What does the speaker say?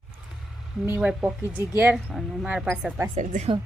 મી હોય પોકી જી ઘેર અને મારા પાછળ પાછળ જો.